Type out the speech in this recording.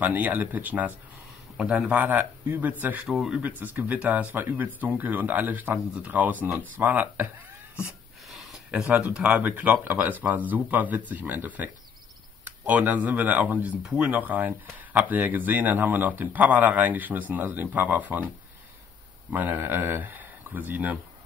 Waren eh alle pitschnass. Und dann war da übelster Sturm, übelstes Gewitter, es war übelst dunkel und alle standen so draußen. Und es war total bekloppt, aber es war super witzig im Endeffekt. Und dann sind wir da auch in diesen Pool noch rein. Habt ihr ja gesehen, dann haben wir noch den Papa da reingeschmissen, also den Papa von meiner Cousine.